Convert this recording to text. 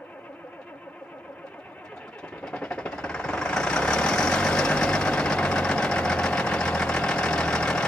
(no speech)